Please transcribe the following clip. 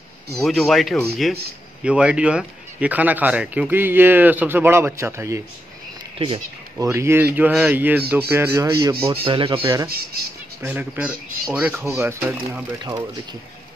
वो जो वाइट है, ये वाइट जो है ये खाना खा रहा है, क्योंकि ये सबसे बड़ा बच्चा था ये, ठीक है। और ये जो है, ये दो पेयर जो है, ये बहुत पहले का पेयर है, पहले का पेयर। और एक होगा शायद यहाँ बैठा होगा, देखिए।